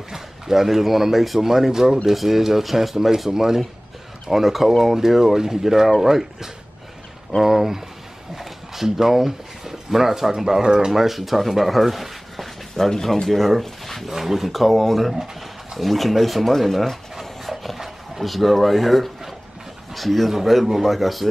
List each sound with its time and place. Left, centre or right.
0.1 s speech: centre
4.3 s speech: centre
10.6 s speech: right
10.9 s speech: centre
12.8 s speech: centre
13.3 s speech: centre
14.0 s speech: centre
17.7 s dog: centre
18.2 s speech: centre